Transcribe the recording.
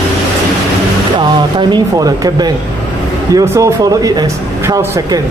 Timing for the cap bank. You also follow it as 12 seconds.